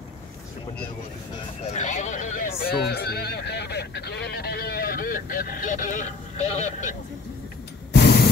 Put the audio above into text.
Солнце.